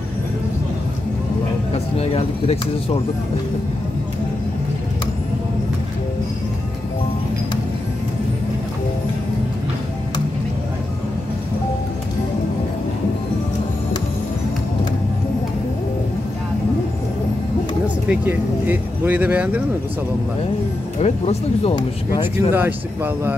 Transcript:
Vallahi kasinoya geldik, direkt sizi sorduk. Nasıl peki? Burayı da beğendiniz mi bu salonda? Evet, burası da güzel olmuş. Gayet 3 günde ferah. açtık vallahi.